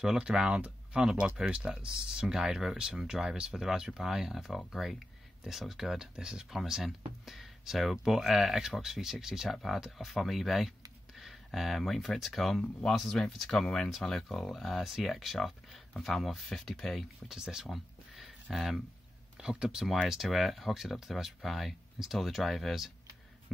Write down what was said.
So I looked around, found a blog post that some guy had wrote some drivers for the Raspberry Pi, and I thought, great, this looks good, this is promising. So bought a Xbox 360 trackpad from eBay, waiting for it to come. Whilst I was waiting for it to come, I went into my local CX shop and found one for 50p, which is this one. Hooked up some wires to it, hooked it up to the Raspberry Pi, installed the drivers.